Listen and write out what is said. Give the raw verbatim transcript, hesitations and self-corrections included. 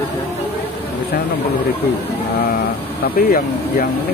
Harusnya enam puluh ribu. Nah, tapi yang yang ini.